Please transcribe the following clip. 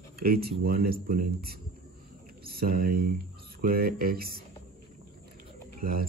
81 exponent sine square x plus.